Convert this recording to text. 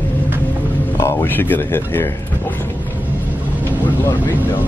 Oh, we should get a hit here. There's a lot of bait down.